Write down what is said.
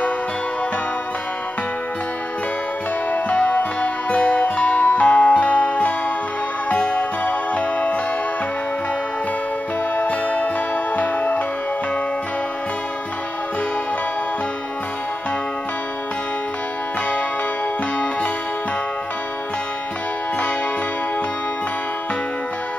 (no speech)